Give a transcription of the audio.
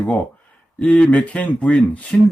이 맥케인 부인.